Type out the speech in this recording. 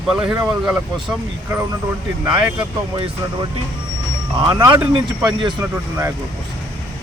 బలహీన వర్గాల కోసం ఇక్కడ ఉన్నటువంటి నాయకత్వం వహిస్తున్నటువంటి ఆనాటి నుంచి పనిచేస్తున్నటువంటి నాయకుల కోసం.